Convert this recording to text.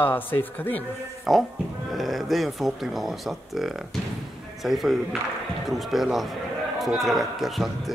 Seif Kadim? Ja, det är en förhoppning vi har. Så att Seif har ju provspelat 2-3 veckor så att